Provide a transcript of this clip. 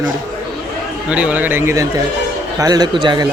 ನೋಡಿ ನೋಡಿ ಒಳಗಡೆ ಹೆಂಗಿದೆ ಅಂತೇಳಿ, ಕಾಲಿಡೋಕ್ಕೂ ಜಾಗ ಇಲ್ಲ.